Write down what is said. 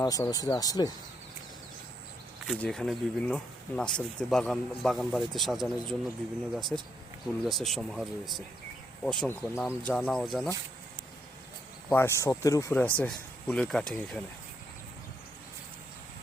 সরাসরি আসলে এই যে এখানে বিভিন্ন নার্সারিতে বাগান বাড়িতে সাজানোর জন্য বিভিন্ন গাছের ফুল গাছের সমাহার রয়েছে অসংখ্য, নাম জানা অজানা প্রায় শতের উপরে আছে ফুলের কাটিং এখানে।